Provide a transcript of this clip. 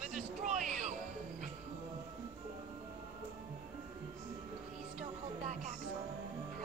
Destroy you! Please don't hold back, Axel.